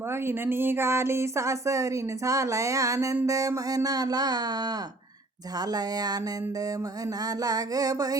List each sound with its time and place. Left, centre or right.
0.1 s speech: right
5.5 s music: right
7.2 s speech: right